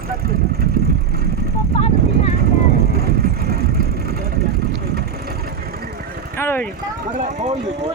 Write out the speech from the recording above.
അവിടെ വഴി.